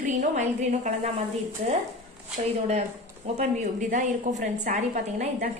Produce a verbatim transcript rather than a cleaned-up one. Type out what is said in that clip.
க்ரீனும் mile க்ரீனும் கலந்த மாதிரி இருக்கு. ஸோ இதோட ஓப்பன் வியூ இப்படி தான் இருக்கும் ஃப்ரெண்ட்ஸ். சாரி பார்த்தீங்கன்னா இதுதான்.